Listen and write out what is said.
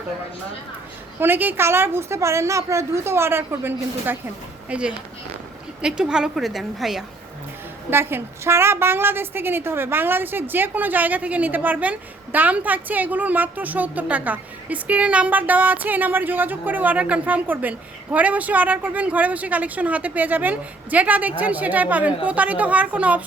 অনেকেই কালার বুঝতে পারেন না, আপনারা দ্রুত অর্ডার করবেন কিন্তু। দেখেন, এই যে একটু ভালো করে দেন ভাইয়া। দেখেন, সারা বাংলাদেশ থেকে নিতে হবে, বাংলাদেশের যে কোনো জায়গা থেকে নিতে পারবেন। দাম থাকছে এগুলোর মাত্র 70 টাকা। স্ক্রিনে নাম্বার দেওয়া আছে, এই নাম্বারে যোগাযোগ করে অর্ডার কনফার্ম করবেন। ঘরে বসে অর্ডার করবেন, ঘরে বসে কালেকশন হাতে পেয়ে যাবেন। যেটা দেখছেন সেটাই পাবেন, প্রতারিত হওয়ার কোনো অপশন।